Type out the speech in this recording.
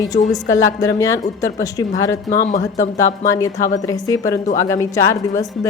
24 કલાક દરમિયાન ઉત્તર પશ્ચિમ ભારતમાં મહત્તમ તાપમાન યથાવત રહેશે, પરંતુ આગામી 4 દિવસ.